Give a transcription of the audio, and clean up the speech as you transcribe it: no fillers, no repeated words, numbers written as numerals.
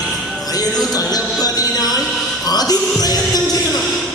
വയലു തഴപ്പതിനായി അതിപ്രയത്നം ചെയ്യണം.